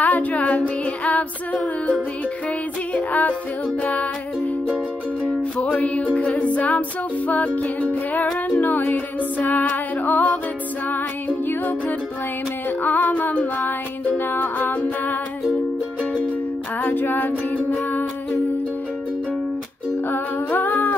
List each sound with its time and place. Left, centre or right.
0.0 s music: left
5.8 s music: left
12.8 s music: left
13.6 s music: left
16.8 s music: left
20.1 s music: left